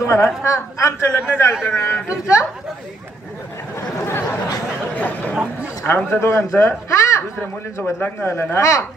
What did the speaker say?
तुम्हाला. हा. आमचं लग्न झालं ना. तुमचं? आमचं दोघांचं. हा. दुसऱ्या मुलींसोबत लग्न झालं ना. हा.